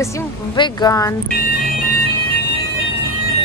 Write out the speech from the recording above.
Găsim vegan.